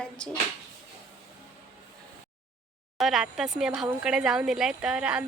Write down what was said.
तर आत्ताच मी भाऊंकडे जाऊन दिलाय. तर.